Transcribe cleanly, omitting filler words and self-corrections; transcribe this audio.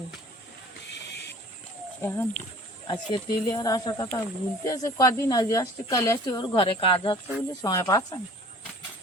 এখন আজকে টেলিয়ার আসার কথা ভুলতে আছে কদিন, আজ আসছি কাল আসছি, ওর ঘরে কাজ হচ্ছে বলে সময় পাচ্ছে না।